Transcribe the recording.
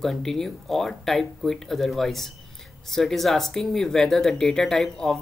Continue or type quit otherwise. So it is asking me whether the data type of